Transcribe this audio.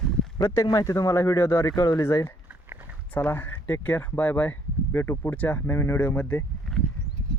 प्रत्येक माहिती तुम्हाला व्हिडिओद्वारे कळवली जाईल. चला, take care, bye bye. भेटू पुढच्या नवीन व्हिडिओमध्ये.